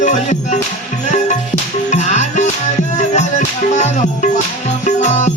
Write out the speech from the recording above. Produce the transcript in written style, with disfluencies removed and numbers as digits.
நானாக வேலை சமாதம் பாரம்மா.